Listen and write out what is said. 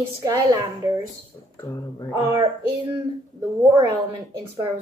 Skylanders are in the water element in Spyro's